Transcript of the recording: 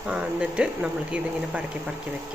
എന്നിട്ട് നമ്മൾക്ക് ഇതിങ്ങനെ പറക്കി പറക്കി വെക്കാം.